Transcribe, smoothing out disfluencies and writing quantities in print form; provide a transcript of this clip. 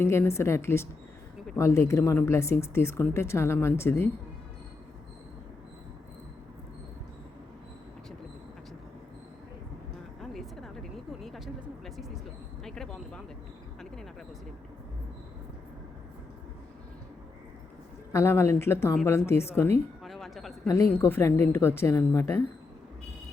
అయినా సరే అట్లీస్ట్ వాళ్ళ దగ్గర మనం బ్లెస్సింగ్స్ తీసుకుంటే చాలా మంచిది. అక్షంతలు అక్షంతలు వేసా కదా ఆల్రెడీ. నీకు అక్షంతలు వేసి బ్లెస్సింగ్స్ తీసుకో. ఇక్కడే బాగుంది బాగుంది, అందుకే నేను అక్కడ ప్రొసీడ్ అయిపోయాను. అలా వాళ్ళ ఇంట్లో తాంబూలం తీసుకొని మళ్ళీ ఇంకో ఫ్రెండ్ ఇంటికి వచ్చానమాట.